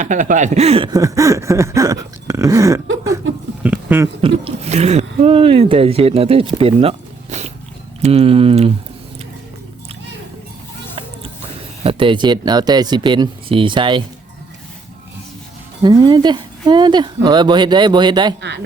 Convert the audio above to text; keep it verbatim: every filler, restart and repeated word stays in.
โอ้ยแต่เช็ดนะแต่สิเป็นเนาะ อืม เอาแต่เช็ดเอาแต่สิเป็นสีใส่ เอ้ยเด้อเอ้ยเด้อโอ้ยบ่เฮ็ดได้บ่เฮ็ดได้